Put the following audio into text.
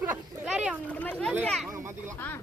எல்லாரும் இந்த மாதிரி. வாங்க, மாத்திக்கலாம்.